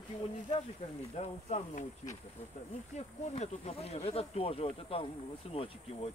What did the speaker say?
Его нельзя же кормить, да, он сам научился просто. Ну, всех кормят тут, например, это тоже, вот это сыночек его.